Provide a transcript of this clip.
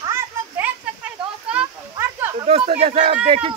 आप लोग देख सकते हैं दोस्तों। और जो तो दोस्तों जैसे आप देख ही।